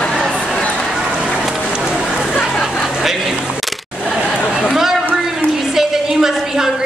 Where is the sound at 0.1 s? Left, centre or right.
Centre.